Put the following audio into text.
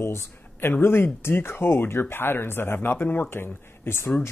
And really decode your patterns that have not been working is through